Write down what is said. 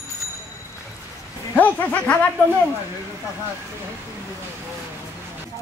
হ্যাঁ চাচা, খাবার দেবেন।